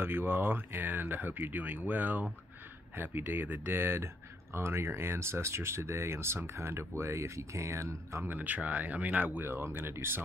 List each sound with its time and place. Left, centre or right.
0.0 s speech: right
8.2 s speech: right